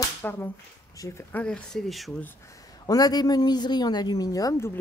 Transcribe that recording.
Pardon, j'ai fait inverser les choses. On a des menuiseries en aluminium, double.